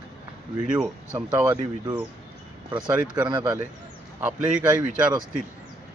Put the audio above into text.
Video, समतावादी video प्रसारित करण्यात आले. आपलेही काही विचार असतील.